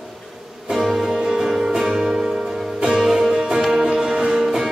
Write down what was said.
(no speech)